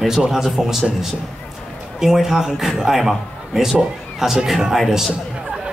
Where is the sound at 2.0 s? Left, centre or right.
Centre.